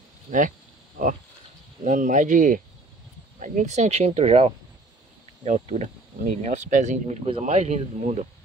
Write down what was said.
Né? Ó, dando mais de 20 centímetros já, ó, de altura. O milho, olha os pezinhos de milho, coisa mais linda do mundo, ó.